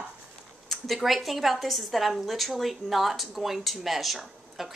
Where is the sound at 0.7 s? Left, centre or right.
Centre.